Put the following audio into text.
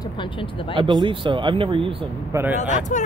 To punch into the bikes? I believe so. I've never used them, but Well, that's what